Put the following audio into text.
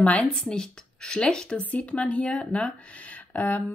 Meint's nicht schlecht, das sieht man hier, ne?